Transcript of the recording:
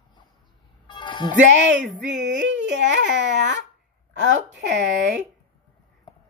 Daisy, yeah. Okay.